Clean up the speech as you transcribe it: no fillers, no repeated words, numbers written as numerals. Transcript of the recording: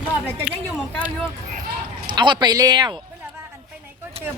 รอบเลยจะยังอยู่หมองเก้าอยู่ เอาคนไปแล้ว เวลาว่าอันไปไหนก็เจอ